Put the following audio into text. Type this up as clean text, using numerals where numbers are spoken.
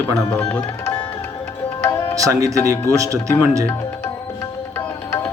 पणाबाबत सांगितलेली एक गोष्ट, ती म्हणजे.